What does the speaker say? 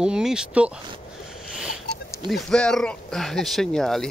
Un misto di ferro e segnali.